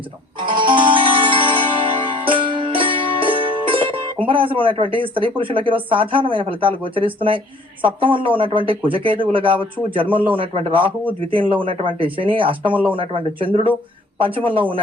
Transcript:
కుంభరాశిలో ఉన్నటువంటి స్త్రీ పురుషులకి ఈరోజు సాధారణమైన ఫలితాలు గోచరిస్తున్నాయి. సప్తమంలో ఉన్నటువంటి కుజకేతువులు కావచ్చు, జన్మంలో ఉన్నటువంటి రాహువు, ద్వితీయంలో ఉన్నటువంటి శని, అష్టమంలో ఉన్నటువంటి చంద్రుడు, పంచమంలో ఉన్న